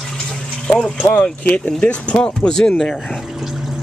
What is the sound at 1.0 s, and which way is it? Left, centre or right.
Speech, left.